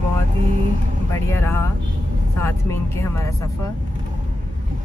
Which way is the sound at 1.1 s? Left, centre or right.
Centre.